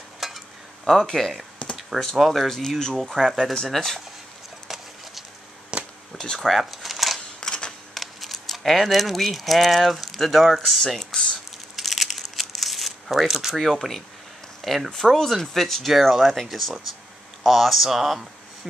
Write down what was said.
Okay, first of all, there's the usual crap that is in it, which is crap. And then we have the Dark Synx. Hooray for pre-opening. And Frozen Fitzgerald, I think, just looks awesome.